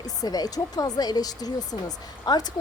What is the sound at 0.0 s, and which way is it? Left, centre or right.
Speech, left.